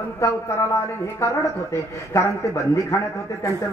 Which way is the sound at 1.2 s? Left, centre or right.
Left.